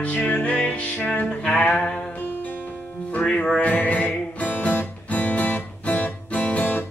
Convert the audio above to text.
Imagination have free reign.